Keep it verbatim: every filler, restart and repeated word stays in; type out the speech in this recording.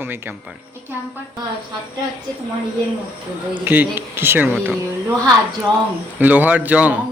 এই ক্যাম্পার। এই ক্যাম্পার স্বাদটা হচ্ছে তোমার ইয়ের মতো, ওই কি কিসের মতো? ওই লোহা জং। লোহার জং।